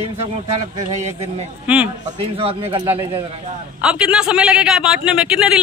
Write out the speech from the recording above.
300 अंगूठा लगते थे एक दिन में और 300 आदमी गल्ला ले जा रहा है। अब कितना समय लगेगा बांटने में, कितने दिन?